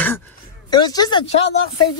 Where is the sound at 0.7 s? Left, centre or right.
Centre.